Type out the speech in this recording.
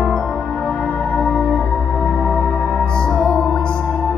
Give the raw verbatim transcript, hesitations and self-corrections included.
So we sing.